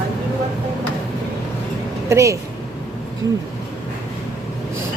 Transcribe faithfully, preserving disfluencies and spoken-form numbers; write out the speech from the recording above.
Three.